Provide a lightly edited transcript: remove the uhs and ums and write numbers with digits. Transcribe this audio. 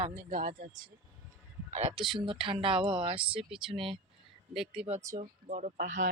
সামনে গাছ আছে, আর এত সুন্দর ঠান্ডা আবহাওয়া আসছে। পিছনে দেখতে পাচ্ছ বড় পাহাড়।